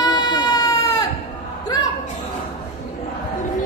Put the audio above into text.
Gerak!